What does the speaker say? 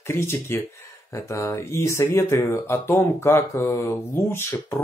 Критики это и советы о том, как лучше,